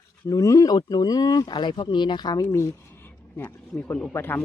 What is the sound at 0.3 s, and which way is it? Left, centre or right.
Speech, left.